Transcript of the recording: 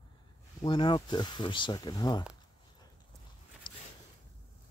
Went out there for a second, huh?